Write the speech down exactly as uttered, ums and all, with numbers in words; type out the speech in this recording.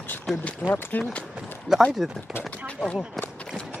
Did the prep too? I did the prep. Oh.